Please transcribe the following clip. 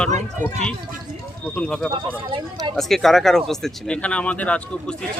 Room, ওটি নতুনভাবে আবার করা হয়েছে। আজকে কারা কারা উপস্থিত ছিলেন? এখানে আমাদের আজকে উপস্থিত।